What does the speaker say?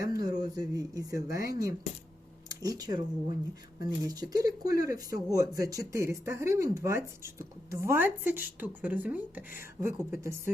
Темно-розові, і зелені, і червоні. У мене є 4 кольори, всього за 400 гривень 20 штук. 20 штук, ви розумієте? Ви купите собі.